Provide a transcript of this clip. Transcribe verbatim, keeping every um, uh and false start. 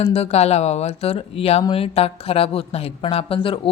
बंद का लावावा, तर यामुळे टाक खराब होत नाहीत. पण आपण जर.